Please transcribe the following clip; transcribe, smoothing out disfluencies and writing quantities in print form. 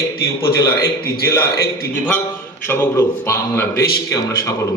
একটি উপজেলা, একটি জেলা, একটি বিভাগ, সমগ্র বাংলাদেশকে আমরা স্বাবলম্বী।